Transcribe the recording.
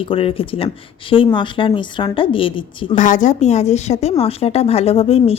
করে রেখেছিলাম, সেই মশলার মিশ্রণটা দিয়ে দিচ্ছি। ভাজা পেঁয়াজের সাথে মশলাটা ভালোভাবে।